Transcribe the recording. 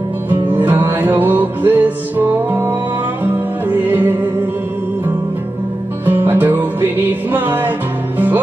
When I awoke this morning, I dove beneath my